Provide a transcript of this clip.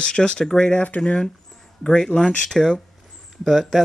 It's just a great afternoon, great lunch too. But that's